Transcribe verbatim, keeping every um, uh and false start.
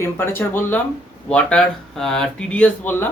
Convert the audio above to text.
Temperature বললাম, water TDS বললাম।